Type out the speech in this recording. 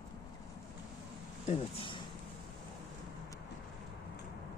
Evet.